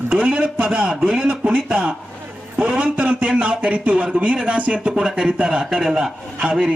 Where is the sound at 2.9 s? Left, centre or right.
Right.